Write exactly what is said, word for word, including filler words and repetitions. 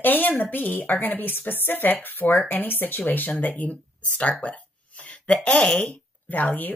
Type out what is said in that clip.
A and the B are gonna be specific for any situation that you start with. The A value